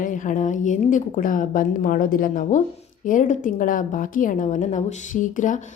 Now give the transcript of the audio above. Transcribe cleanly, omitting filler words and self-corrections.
ಹಣ ಎಂದಿಗೂ ಕೂಡ ಬಂದ್ ಮಾಡೋದಿಲ್ಲ. ನಾವು 2 ತಿಂಗಳ ಬಾಕಿ ಹಣವನ್ನು ನಾವು ಶೀಘ್ರ.